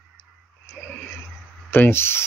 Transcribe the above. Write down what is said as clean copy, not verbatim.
Thanks.